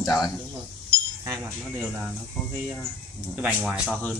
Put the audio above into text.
Chào anh. Đúng rồi. Hai mặt nó đều là nó có cái vành ngoài to hơn.